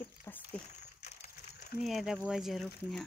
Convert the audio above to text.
Pasti. Ini ada buah jeruknya.